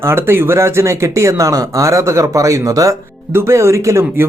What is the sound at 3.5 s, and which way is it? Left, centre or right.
Speech, right.